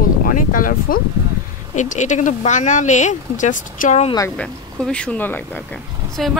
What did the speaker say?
অনেক কালারফুল। এটা কিন্তু বানালে জাস্ট চরম লাগবে, খুবই সুন্দর লাগবে। ওকে, সো এবার।